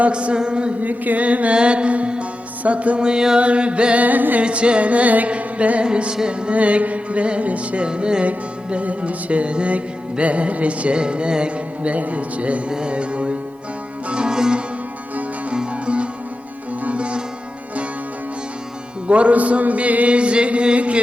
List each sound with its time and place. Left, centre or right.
0.1 s music: right
0.8 s music: right; by 3.4 s centre
3.4 s music: right
4.0 s music: right
4.4 s music: right
5.8 s music: right
6.5 s music: right
7.9 s music: right
15.7 s music: right
16.8 s sitar: right
19.0 s music: right